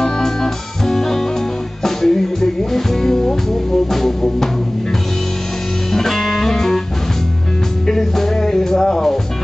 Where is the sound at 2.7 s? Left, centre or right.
Centre.